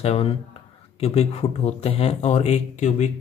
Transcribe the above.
7 cubic foot होते हैं और एक क्यूबिक।